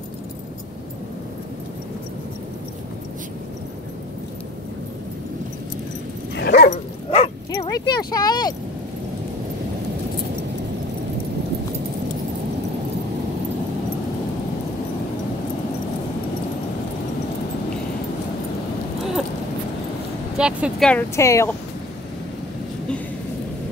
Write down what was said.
Here, right there, Charlotte. Jackson's got her tail.